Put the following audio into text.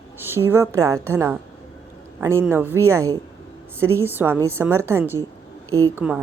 शिवप्रार्थना आणि नववी आहे श्री स्वामी समर्थांची एक माळ.